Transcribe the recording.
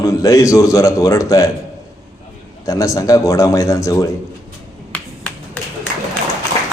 म्हणून लय जोरजोरात ओरडतायत, त्यांना सांगा घोडा मैदान जवळ आहे.